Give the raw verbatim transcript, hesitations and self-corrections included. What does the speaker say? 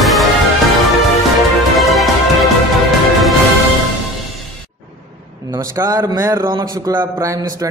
नमस्कार, मैं रौनक Shukla, prime news.